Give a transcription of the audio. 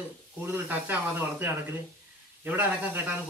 കൂടുതൽ ടച്ച് ആവാതെ വളർത്തുകയാണെങ്കിൽ എവിടെ അനക്കം കേട്ടാലും.